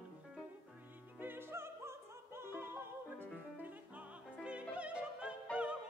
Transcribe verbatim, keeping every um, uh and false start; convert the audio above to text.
To bring Bishop Watts about, till at last King Bishop and